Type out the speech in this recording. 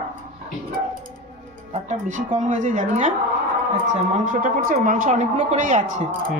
কাঠটা বেশি কম হয়েছে জানি না। আচ্ছা, মাংসটা পড়ছে, মাংস অনেকগুলো করেই আছে।